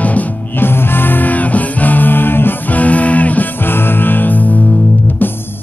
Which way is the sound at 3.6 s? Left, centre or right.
Left.